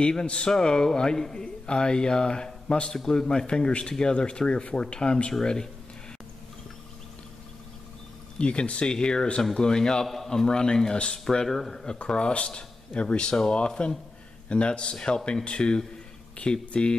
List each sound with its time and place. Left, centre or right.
0.0 s speech: centre
8.4 s speech: left
10.0 s a man's voice: centre
10.3 s speech: centre
11.2 s speech: centre
12.1 s speech: left